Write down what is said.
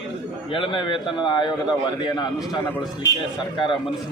ಏಳನೇ ವೇತನ ಆಯೋಗದ ವರದಿಯನ್ನು ಅನುಷ್ಠಾನಗೊಳಿಸಲಿಕ್ಕೆ ಸರ್ಕಾರ ಮನಸ್ಸು.